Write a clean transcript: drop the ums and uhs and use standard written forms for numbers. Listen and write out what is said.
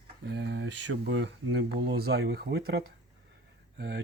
Щоб не було зайвих витрат.